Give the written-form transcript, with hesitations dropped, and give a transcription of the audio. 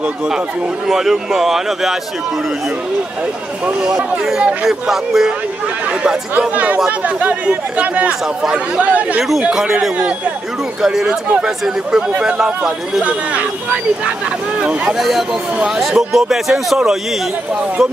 Gangan tán fi ń. Ojú wọn ló mọ̀, àwọn náà fẹ́ ṣègboro ni o. Kí n nípa pé ìgbà tí gómìnà wa tuntun tó gbòkè ni mo ṣàǹfààní. Irú nǹkan rere wo? Irú nǹkan rere tí mo fẹ́ ṣe ni pé mo fẹ́ láǹfààní nínú ìlú. Gbogbo bẹ́ẹ̀ ṣe ń sọ̀rọ̀ yìí.